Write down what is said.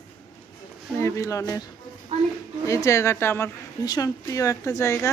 মেবিলনের এই জায়গাটা আমার ভীষণ প্রিয় একটা জায়গা।